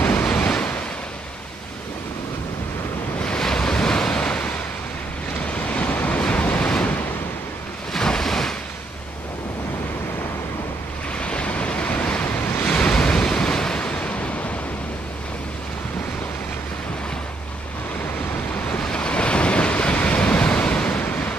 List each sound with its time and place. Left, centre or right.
0.2 s waves: left
3.3 s waves: centre
5.5 s waves: left
7.9 s waves: centre
11.1 s waves: left
18.9 s waves: left